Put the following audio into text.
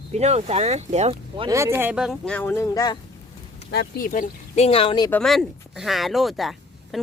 พี่น้องจ๋าเดี๋ยวน่าจะให้เบิ่งเงาหนึ่งเด้อ ว่าพี่เพิ่นนี่เงานี่ประมาณ5 โลจ้ะเพิ่น